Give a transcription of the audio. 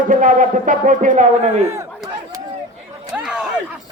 జిల్లా వద్ద పోటీలో ఉన్నవి.